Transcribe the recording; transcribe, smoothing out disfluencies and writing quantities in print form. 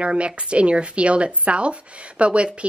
Intermixed in your field itself, but with